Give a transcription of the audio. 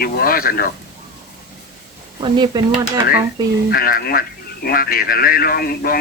อยู่บ่สันดอก วันนี้เป็นงวดแรกของปี ข้างหลังงวดนี้ก็เลยลอง